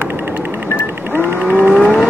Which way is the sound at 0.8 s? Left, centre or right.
Right.